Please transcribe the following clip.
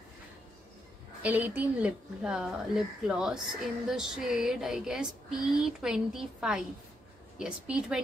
L18 lip gloss in the shade, I guess, P25. Yes, P25.